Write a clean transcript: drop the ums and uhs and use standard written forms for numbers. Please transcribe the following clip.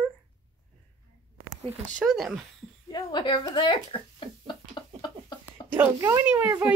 We can show them. Yeah, way over there. Don't go anywhere, boy.